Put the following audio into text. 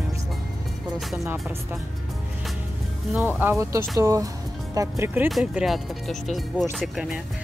Просто-напросто. Ну, а вот то, что так прикрытых грядках, то, что с бортиками,